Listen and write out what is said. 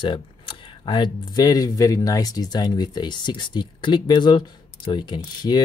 I had very, very nice design with a 60 click bezel, so you can hear.